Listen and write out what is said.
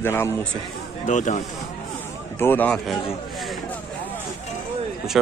जनाब मुँह से? दो दांत। दो दांत है जी।